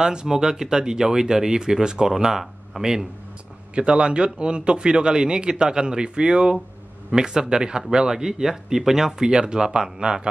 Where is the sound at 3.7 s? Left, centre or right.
Right.